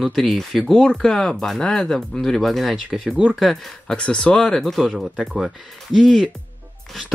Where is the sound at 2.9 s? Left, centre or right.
Centre.